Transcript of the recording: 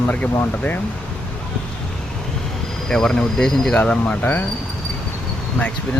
అందరికీ బాగుంటుంది. ఎవరిని ఉద్దేశించి కాదనమాట, నా ఎక్స్పీరియన్స్.